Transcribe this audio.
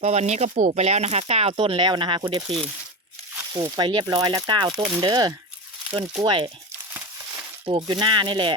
ก็วันนี้ก็ปลูกไปแล้วนะคะเก้าต้นแล้วนะคะ คุณ FC ปลูกไปเรียบร้อยแล้วเก้าต้นเด้อ ต้นกล้วย ปลูกอยู่หน้านี่แหละ